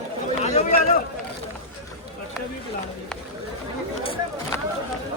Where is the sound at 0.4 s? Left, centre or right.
Left.